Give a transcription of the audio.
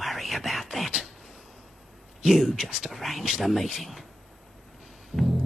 Worry about that. You just arrange the meeting.